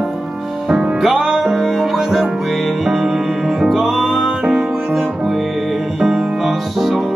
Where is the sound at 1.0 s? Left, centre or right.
Centre.